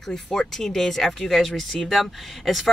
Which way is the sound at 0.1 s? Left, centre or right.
Centre.